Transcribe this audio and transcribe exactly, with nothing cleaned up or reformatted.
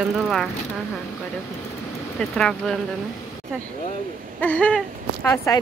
Lá. Aham, agora eu vi. Tá travando, né? A saída.